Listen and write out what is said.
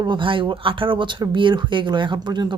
ভাই, ও 18 বছর বিয়ের হয়ে গেল, এখন পর্যন্ত।